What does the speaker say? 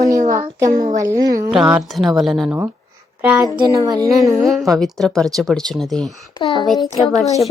వాక్యము వలన ప్రార్థన వలనను ప్రార్థన వలనను పవిత్రపరచబడుచున్నది. పవిత్రపరచ.